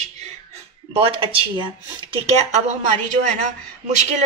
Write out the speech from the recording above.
बहुत अच्छी है, ठीक है। अब हमारी जो है ना मुश्किल।